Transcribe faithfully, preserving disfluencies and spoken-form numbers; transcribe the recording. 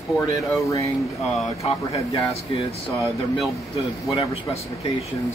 Ported, O-ringed, uh, copperhead gaskets. Uh, they're milled to whatever specifications.